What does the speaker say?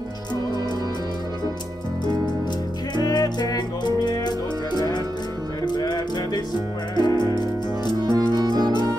Que tengo miedo tenerte y perderte después.